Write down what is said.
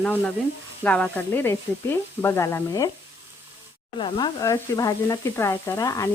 नवनवीन गावाकडली रेसिपी बघायला मिळेल. चला मग अळशी भाजी नक्की ट्राय करा आणि.